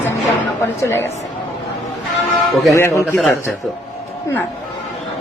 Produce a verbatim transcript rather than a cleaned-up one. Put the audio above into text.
আমি যাবো না, পরে চলে গেছে। তুমি এখন কি চাচ্ছ? না।